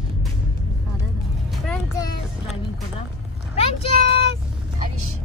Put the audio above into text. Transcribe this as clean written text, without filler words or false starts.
Princess. Driving कर रहा। Princess.